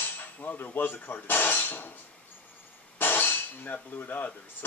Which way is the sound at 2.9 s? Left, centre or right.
Left.